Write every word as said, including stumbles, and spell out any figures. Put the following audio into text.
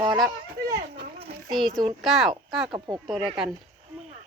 อแล้ว สี่ศูนย์เก้าเก้ากับหกตัวเดียวกัน